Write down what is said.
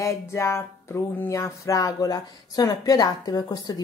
Ciliegia, prugna, fragola sono più adatte per questo tipo.